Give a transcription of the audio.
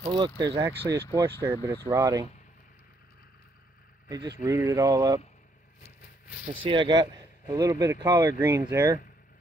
Oh look, there's actually a squash there, but it's rotting. They just rooted it all up. You can see I got a little bit of collard greens there.